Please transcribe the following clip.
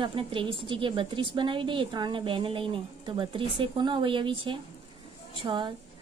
આપણે 23ની જગ્યાએ 32 બનાવી દઈએ 3 ને 2ને લઈને, તો 32 એ કોનો અવયવી છે? 6.